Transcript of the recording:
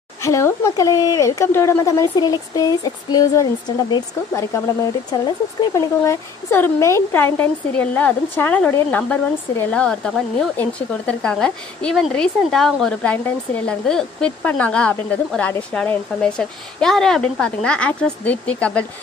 Hello மக்களே, welcome to நம்ம Tamil serial express. Exclusive instant அப்டேட்ஸ்க்கும் மறக்காம நம்ம யூடியூப் சேனலை சப்ஸ்கிரைப் பண்ணிக்கோங்க. ஸோ ஒரு main prime time சீரியலில், அதுவும் சேனலுடைய நம்பர் 1 சீரியலில் ஒருத்தவங்க நியூ என்ட்ரி கொடுத்துருக்காங்க. ஈவன் ரீசெண்டாக அவங்க ஒரு ப்ரைம் டைம் சீரியல்லேருந்து குவிட் பண்ணாங்க அப்படின்றதும் ஒரு அடிஷ்னலான இன்ஃபர்மேஷன். யார் அப்படின்னு பார்த்தீங்கன்னா ஆக்ட்ரஸ் தீப்தி கபில்.